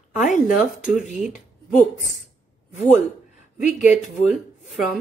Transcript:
I love to read books. Wool. We get wool from